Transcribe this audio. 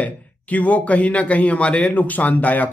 कि वो कहीं ना कहीं हमारे लिए नुकसानदायक।